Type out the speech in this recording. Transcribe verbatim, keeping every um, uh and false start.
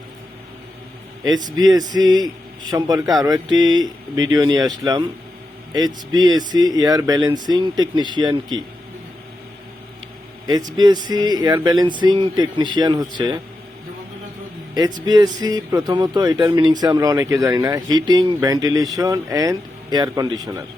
HVAC সম্পর্কে আরও একটি ভিডিও নিয়ে আসলাম। HVAC air balancing technician কি? HVAC air balancing technician হচ্ছে, এইচভিএসি প্রথমত এটার মিনিংস আমরা অনেকে জানি না, heating, ventilation and air conditioner.